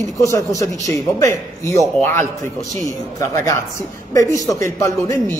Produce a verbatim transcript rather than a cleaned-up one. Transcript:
Cosa, cosa dicevo? Beh, io o altri così tra ragazzi, beh, visto che il pallone è mio,